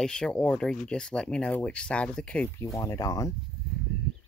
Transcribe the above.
Place your order, you just let me know which side of the coop you want it on.